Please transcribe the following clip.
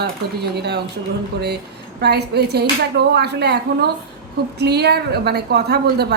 প্রতিযোগিতায় অংশগ্রহণ করে প্রাইজ পেয়েছে। ইনফ্যাক্ট ও আসলে এখনও খুব ক্লিয়ার মানে কথা বলতে পারে।